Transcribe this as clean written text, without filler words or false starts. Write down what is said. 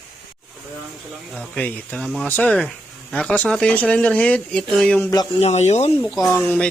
Okay, ito na mga sir. Nakalas natin yung cylinder head. Ito na yung block niya ngayon. Mukhang may